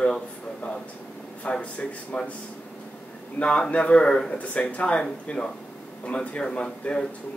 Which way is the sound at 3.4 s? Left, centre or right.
Left.